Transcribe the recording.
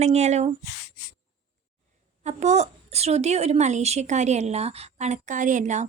തുടങ്ങിയാലോ? അപ്പോൾ ശ്രുതി ഒരു മലേഷ്യക്കാരിയല്ല, പണക്കാരിയല്ല.